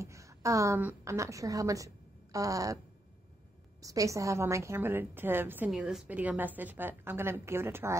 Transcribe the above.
I'm not sure how much space I have on my camera to send you this video message, but I'm going to give it a try.